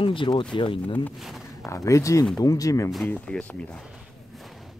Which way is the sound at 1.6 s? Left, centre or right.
Left.